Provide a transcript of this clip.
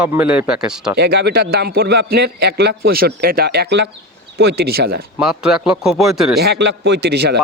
সব মিলে এই প্যাকেজটা। এই গাভিটার দাম পড়বে আপনার 1,65, এটা 1,35,000। মাত্র 1,35,000। 1,35,000।